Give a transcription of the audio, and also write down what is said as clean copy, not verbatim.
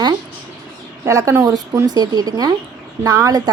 விளக்கெண்ணெய் ஒரு ஸ்பூன் சேர்த்திக்கிட்டுங்க. 4.